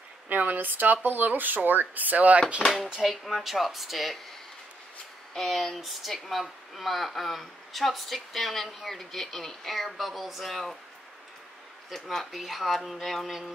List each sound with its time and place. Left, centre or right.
0.3 s speech: right
3.0 s speech: centre
5.4 s speech: centre
11.9 s speech: centre